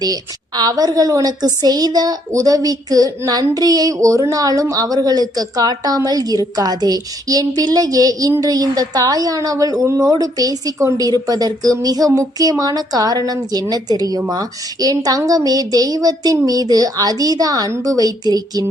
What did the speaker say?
அவர்கள் உனக்கு செய்த உதவிக்கு நன்றியை ஒரு நாளும் அவர்களுக்கு காட்டாமல் இருக்காதே. என் பிள்ளையே, இன்று இந்த தாயானவள் உன்னோடு பேசிக் கொண்டிருப்பதற்கு மிக முக்கியமான காரணம் என்ன தெரியுமா? என் தங்கமே, தெய்வத்தின் மீது அதீத அன்பு வைத்திருக்கின்றாய்.